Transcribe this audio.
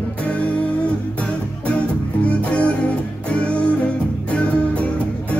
(no speech)